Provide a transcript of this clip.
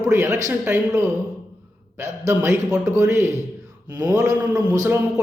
ఇప్పుడు ఎలక్షన్ టైంలో పెద్ద మైక్ పట్టుకొని మూలనున్న ముసలమ్మ.